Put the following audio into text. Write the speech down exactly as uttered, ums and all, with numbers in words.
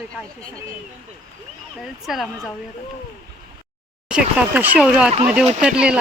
काय ते सगळं. तर चला मग जाऊयात आता. शकता आता शौर्य आतमध्ये उतरलेला.